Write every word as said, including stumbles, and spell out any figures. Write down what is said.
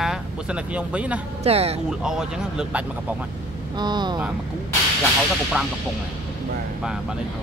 បើសិនតែខ្ញុំវិញណា ចា គូល្អអញ្ចឹងលើកដាច់មួយកំប៉ុងហើយ អូ បាទមួយគូយ៉ាងហោចក៏ប្រាំកំប៉ុងដែរ បាទ បាទបាទនេះ។